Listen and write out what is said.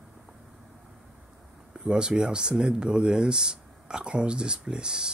Because we have SSNIT buildings across this place.